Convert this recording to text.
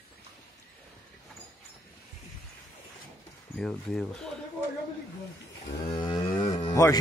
Meu Deus.